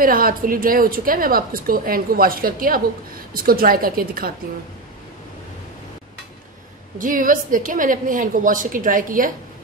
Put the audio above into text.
मेरा हाथ fully dry हो चुका है। मैं अब आपको इसको हैंड को वॉश करके आपको इसको ड्राई करके दिखाती हूँ। जी व्यूअर्स देखिए, मैंने अपने हैंड को वॉश करके ड्राई किया है।